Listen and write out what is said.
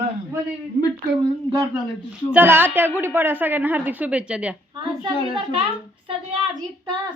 मीठ कमी गार झालंय ते चव. चला आत्या, गुढीपाडवा सगळ्यांना हार्दिक शुभेच्छा द्या. सगळी बरं का, सगळे आज इथं.